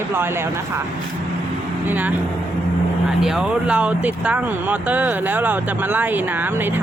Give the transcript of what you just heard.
ยบร้อยแล้วนะคะ นี่นะ เดี๋ยวเราติดตั้งมอเตอร์แล้วเราจะมาไล่น้ำในถัง